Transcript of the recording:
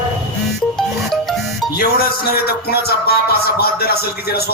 एवढंच नव्हे तर कुणाचा बाप असा बहादर असेल की त्याला.